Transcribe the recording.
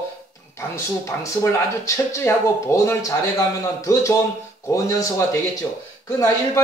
방수, 방습을 아주 철저히 하고 보온을 잘해가면은 더 좋은 고온연소가 되겠죠. 그러나 일반